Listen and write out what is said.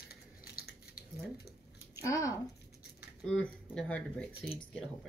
One. Oh. They're hard to break, so you just get a whole brick.